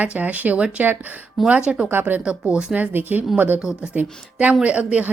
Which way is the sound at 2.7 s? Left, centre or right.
Right.